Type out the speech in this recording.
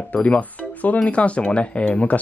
っております。ソールに関してもね、昔